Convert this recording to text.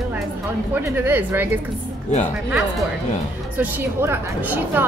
Realize how important it is, right? Because it's my passport. So she hold on. She thought.